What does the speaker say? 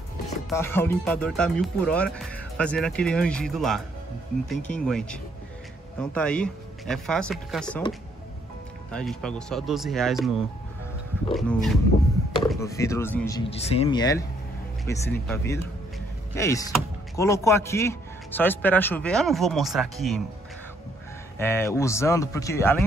Você tá lá, o limpador tá 1000 por hora fazendo aquele rangido lá. Não tem quem aguente. Então tá aí, é fácil a aplicação. Tá? A gente pagou só 12 reais no vidrozinho de 100 ml, com esse limpa-vidro. E é isso. Colocou aqui, só esperar chover. Eu não vou mostrar aqui usando, porque além